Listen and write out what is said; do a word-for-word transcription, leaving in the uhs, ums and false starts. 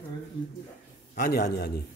아니 아니 아니.